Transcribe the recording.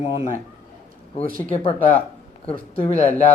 3. ക്രൂശിക്കപ്പെട്ട ക്രിസ്തുവിലല്ലാതെ.